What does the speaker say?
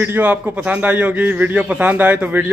Video आपको पसंद आई होगी। वीडियो पसंद आए तो वीडियो।